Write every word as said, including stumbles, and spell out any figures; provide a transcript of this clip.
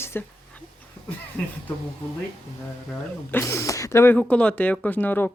Тому болить, мене реально болить. Треба його колоти, я кожного року.